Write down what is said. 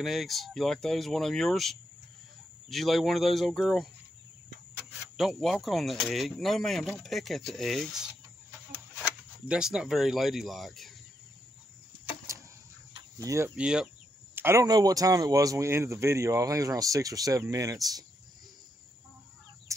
Eggs. You like those? One of them yours? Did you lay one of those, old girl? Don't walk on the egg. No, ma'am. Don't peck at the eggs. That's not very ladylike. Yep. I don't know what time it was when we ended the video. I think it was around 6 or 7 minutes.